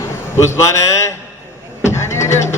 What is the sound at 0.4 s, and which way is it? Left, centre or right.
Speech, left.